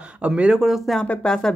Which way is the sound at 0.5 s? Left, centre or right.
Centre.